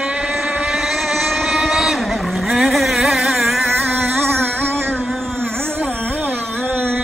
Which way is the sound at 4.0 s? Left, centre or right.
Right.